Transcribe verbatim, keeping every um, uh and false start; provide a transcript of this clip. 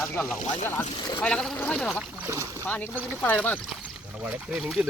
आज गेला, वाज गेला. आज. पहिला कसं कसं माहिती ना का? पाणी बघितलं पळायला बघ. ट्रेनिंग दिलं.